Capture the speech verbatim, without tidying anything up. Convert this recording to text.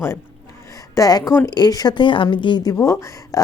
হয়। তো এখন এর সাথে আমি দিয়ে দিব।